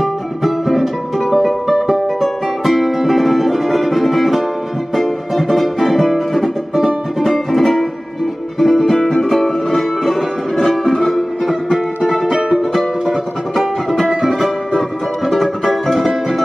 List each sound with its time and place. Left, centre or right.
0.0 s music: centre
10.5 s music: centre
13.6 s music: centre